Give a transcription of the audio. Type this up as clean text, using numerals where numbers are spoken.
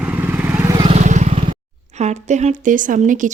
হাঁটতে হাঁটতে সামনে কিছু।